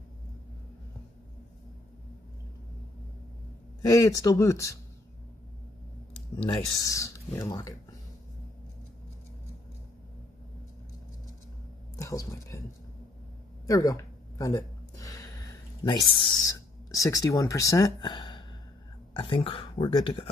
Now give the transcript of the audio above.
Hey, it still boots. Nice. Let me unlock it. The hell's my pin? There we go. Found it. Nice. 61%. I think we're good to go.